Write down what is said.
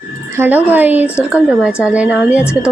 Hello guys, welcome to my channel. আমি আজকে।